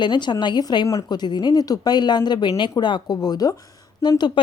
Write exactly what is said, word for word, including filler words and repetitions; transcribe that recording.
ಚೆನ್ನಾಗಿ ಫ್ರೈ ಮಾಡ್ಕೋತಿದ್ದೀನಿ. ನೀವು ತುಪ್ಪ ಇಲ್ಲ ಅಂದರೆ ಬೆಣ್ಣೆ ಕೂಡ ಹಾಕ್ಕೋಬೋದು. ನಾನು ತುಪ್ಪ.